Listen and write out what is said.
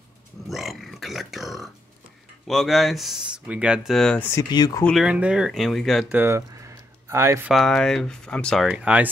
Rum Collector. Well guys, we got the CPU cooler in there, and we got the i7.